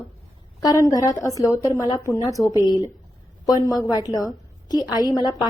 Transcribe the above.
कारण घरात असलो तर मला पुन्हा झोप येईल. पण मग वाटलं की आई मला.